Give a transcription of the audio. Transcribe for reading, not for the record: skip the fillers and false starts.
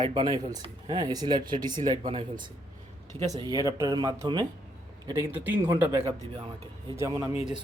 Light বানিয়ে ফেলছি, হ্যাঁ, এসি লাইটটা ডিসি লাইট বানিয়ে ফেলছি, ঠিক আছে। এই অ্যাডাপ্টারের মাধ্যমে এটা কিন্তু 3 ঘন্টা ব্যাকআপ দিবে আমাকে। এই যেমন আমি এই যে